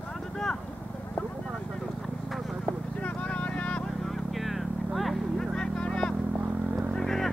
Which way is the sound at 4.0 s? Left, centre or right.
Centre.